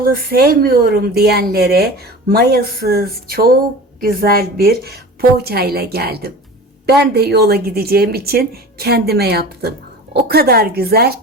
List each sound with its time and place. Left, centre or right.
0.0 s a woman's voice: right